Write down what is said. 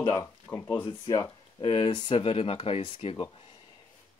Kompozycja Seweryna Krajewskiego.